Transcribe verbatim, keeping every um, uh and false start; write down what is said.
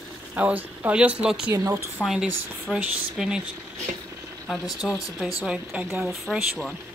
I was, I was just lucky enough to find this fresh spinach at the store today, so I, I got a fresh one.